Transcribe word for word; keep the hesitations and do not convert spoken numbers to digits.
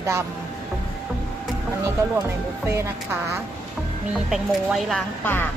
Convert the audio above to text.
ดำ อันนี้ก็รวมในบุฟเฟ่ต์นะคะ มีแตงโมไว้ล้างปาก